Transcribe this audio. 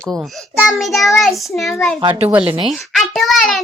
తొమ్మిదవ వచనం వరకు. అటువలనే. అటువలనే.